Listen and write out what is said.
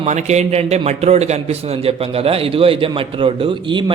మనకేంటంటే మట్టి రోడ్డు కనిపిస్తుంది అని చెప్పాం కదా, ఇదిగో ఇదే మట్టి రోడ్డు. ఈ